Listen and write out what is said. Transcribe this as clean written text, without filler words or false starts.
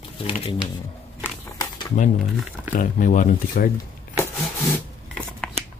Ito yung inyong manual. May warranty card.